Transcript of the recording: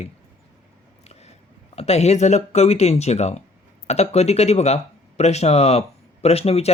आता हे झालं कवितेंचे गाव. आता कधी कधी बघा प्रश्न प्रश्न विचार.